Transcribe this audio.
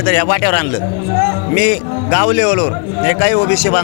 तर ह्या वाट्यावर आणलं. मी गाव लेवलवर एकाही ओबीसी.